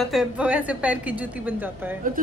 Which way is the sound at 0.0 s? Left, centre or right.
Centre.